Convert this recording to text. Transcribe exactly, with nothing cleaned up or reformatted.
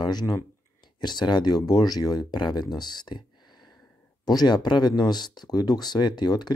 Važno jer se radi o Božjoj pravednosti. Božja pravednost koju Duh Sveti otkriva.